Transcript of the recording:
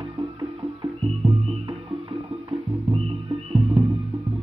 (no speech)